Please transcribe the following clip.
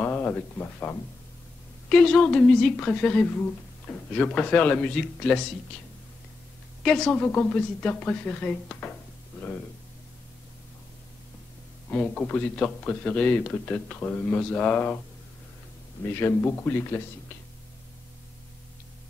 Avec ma femme. Quel genre de musique préférez-vous? Je préfère la musique classique. Quels sont vos compositeurs préférés? Mon compositeur préféré est peut-être Mozart, mais j'aime beaucoup les classiques.